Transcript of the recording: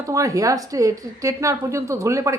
তোমার hair straightener পর্যন্ত ধরলে পারে।